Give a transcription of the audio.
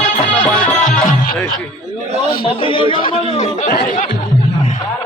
ஐயோ.